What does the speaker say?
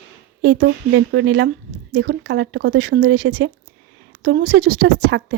এই তো ব্লেন্ড করে নিলাম। দেখুন কালারটা কত সুন্দর এসেছে। তরমুজের জুসটা ছাঁকতে